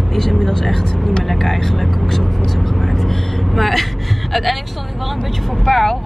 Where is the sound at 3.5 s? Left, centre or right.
Centre.